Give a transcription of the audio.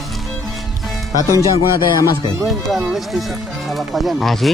Hatunchankunata maskay. No entra al este, a la pallana. Ah, sí.